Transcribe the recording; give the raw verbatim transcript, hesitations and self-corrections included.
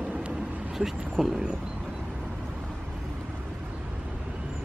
そしてこのように。